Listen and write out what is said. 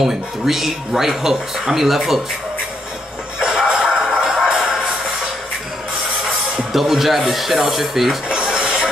Three right hooks. I mean left hooks. Double jab the shit out your face.